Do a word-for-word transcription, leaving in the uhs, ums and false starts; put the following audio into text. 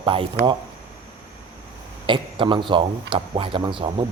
ไปเพราะ x กำลังสองกับ y กำลังสองเมื่อ